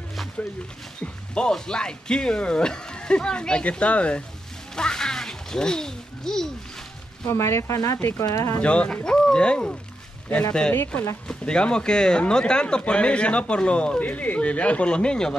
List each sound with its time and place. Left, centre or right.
1.0 s speech: centre
4.7 s a sound: centre
7.2 s speech: left
8.2 s speech: left
8.5 s speech: left
11.2 s speech: centre